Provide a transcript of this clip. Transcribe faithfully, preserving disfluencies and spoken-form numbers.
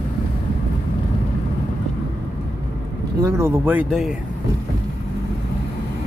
So look at all the weed there.